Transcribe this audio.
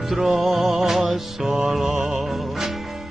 Solo.